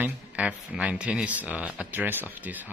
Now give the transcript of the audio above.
F19 is address of this house.